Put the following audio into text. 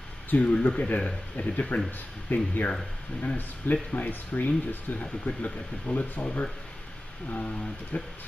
To look at a different thing here. I'm going to split my screen just to have a good look at the bullet solver.